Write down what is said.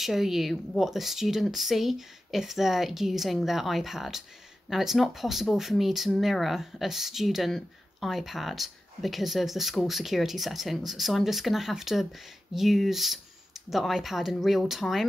Show you what the students see if they're using their iPad. Now, it's not possible for me to mirror a student iPad because of the school security settings, so I'm just going to have to use the iPad in real time.